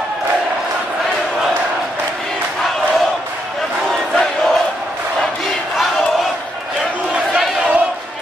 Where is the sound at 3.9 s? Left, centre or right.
Centre.